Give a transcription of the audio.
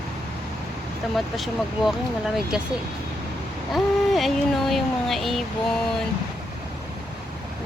Tamad pa siya mag-walking, malamig kasi. Ay, ayun o, yung mga ibon.